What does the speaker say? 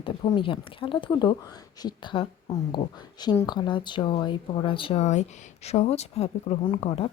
ভূমিকা: খেলাধুলো শিক্ষা অঙ্গ। শৃঙ্খলা, জয় পরাজয় সহজভাবে গ্রহণ করা।